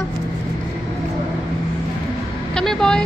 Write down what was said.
Come here, boy.